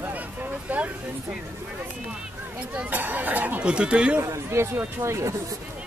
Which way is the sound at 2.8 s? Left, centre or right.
Right.